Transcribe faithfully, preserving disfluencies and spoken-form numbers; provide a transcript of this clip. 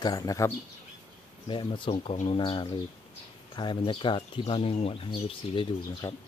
กาศนะครับ แวะมาส่งของหนูนาเลย ถ่ายบรรยากาศที่บ้านในหวดให้ FC ได้ดูนะครับ